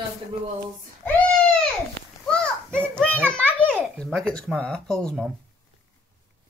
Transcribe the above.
Knows the rules. Ew! What? There's a brain and maggot. There's maggots come out of apples, Mum.